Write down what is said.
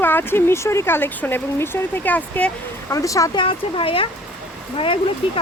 আছে মিশরি কালেকশন এবং মিশরি থেকে আজকে আমাদের সাথে আছে ভাইয়া। ভাইয়াগুলো কি?